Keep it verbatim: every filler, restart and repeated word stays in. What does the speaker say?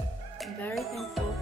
I'm very thankful.